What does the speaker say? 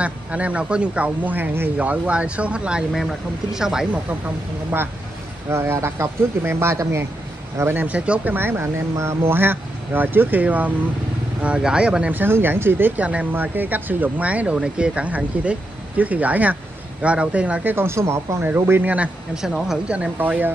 Anh em nào có nhu cầu mua hàng thì gọi qua số hotline giùm em là 0967 100 003. Rồi đặt cọc trước giùm em 300.000. Rồi bên em sẽ chốt cái máy mà anh em mua ha. Rồi trước khi gửi bên em sẽ hướng dẫn chi tiết cho anh em cái cách sử dụng máy đồ này kia cẩn thận chi tiết trước khi gửi ha. Rồi đầu tiên là cái con số 1, con này Rubin nha nè. Em sẽ nổ thử cho anh em coi.